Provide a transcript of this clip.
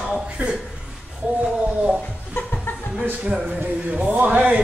ほう、嬉しくなるね。いいよ。はい。